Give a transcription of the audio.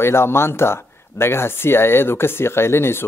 Ilaa maanta dhagaha CIA du kasii qaylinayso.